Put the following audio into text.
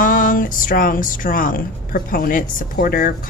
Strong, strong, strong proponent, supporter,